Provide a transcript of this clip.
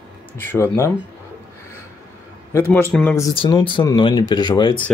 Еще одна. Это может немного затянуться, но не переживайте.